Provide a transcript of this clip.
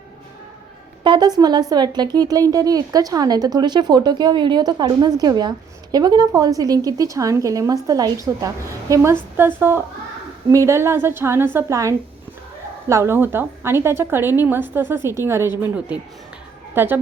त्यातच मला असं वाटलं की इथलं इंटेरियर इतकं छान आहे, तर थोडेसे फोटो किंवा व्हिडिओ तर काढूनच घेऊया. हे बघ ना, फॉल सिलिंग किती छान केले, मस्त लाईट्स होता. हे मस्त असं मिडलला असं छान असं प्लांट लावलं होतं आणि त्याच्या कडेनी मस्त असं सिटिंग अरेंजमेंट होते. त्याच्या.